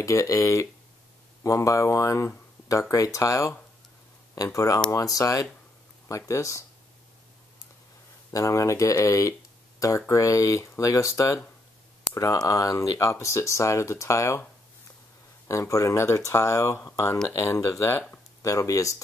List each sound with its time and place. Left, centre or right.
0.0 s speech: left
8.3 s speech: left
15.4 s speech: left